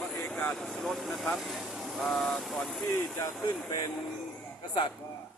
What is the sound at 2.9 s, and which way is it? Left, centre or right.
Speech, left.